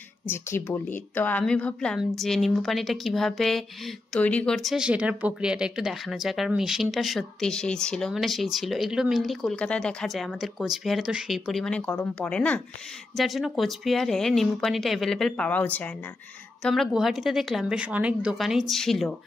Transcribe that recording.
যে কি বলি। তো আমি ভাবলাম যে নিম্বু পানিটা কিভাবে তৈরি করছে সেটার প্রক্রিয়াটা একটু দেখানো যায়, কারণ মেশিনটা সত্যি সেই ছিল, মানে সেই ছিল। এগুলো মেনলি কলকাতায় দেখা যায়, আমাদের কোচবিহারে তো সেই পরিমাণে গরম পড়ে না, যার জন্য কোচবিহারে নিম্বু পানিটা অ্যাভেলেবেল পাওয়াও যায় না। তো আমরা গুয়াহাটিতে দেখলাম বেশ অনেক দোকানেই ছিল।